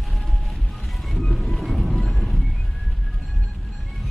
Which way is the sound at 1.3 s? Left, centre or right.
Centre.